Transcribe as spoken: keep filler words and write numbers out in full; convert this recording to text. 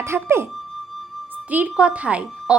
থাকবে? স্ত্রীর কথায়।